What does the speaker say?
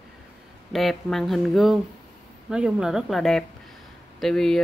Đẹp, màn hình gương, nói chung là rất là đẹp. Tại vì.